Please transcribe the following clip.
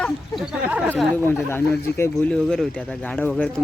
चंदू भाऊंच्या दावणीवर जी काही बोली वगैरे होती, आता गाडा वगैरे.